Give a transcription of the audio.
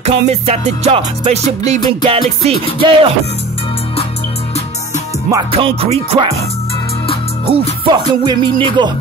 Comments out the jar, spaceship leaving galaxy, yeah. My concrete crown. Who fucking with me, nigga?